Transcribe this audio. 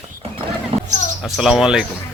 আসসালামু আলাইকুম।